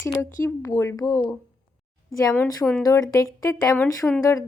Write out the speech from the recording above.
ছিল, কি বলবো, যেমন সুন্দর দেখতে তেমন সুন্দর।